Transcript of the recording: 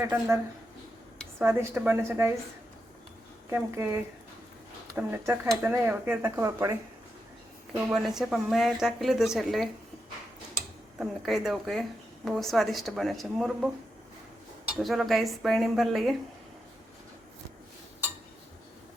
અંદર સ્વાદિષ્ટ બને છે ગાઈસ. કેમ કે તમને ચખાય તો નહીં, હવે કેવી રીતના ખબર પડે કેવું બને છે? પણ મેં ચાખી લીધું છે એટલે તમને કહી દઉં કે બહુ સ્વાદિષ્ટ બને છે મુરબો. તો ચલો ગાઈસ, બરણી ભરી લઈએ.